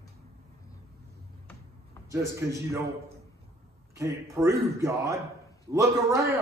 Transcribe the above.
Just because you can't prove God, look around.